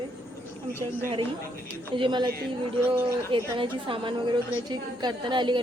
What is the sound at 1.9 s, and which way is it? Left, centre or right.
Speech, right.